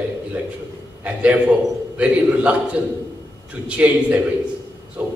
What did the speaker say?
election, and therefore very reluctant to change their ways. So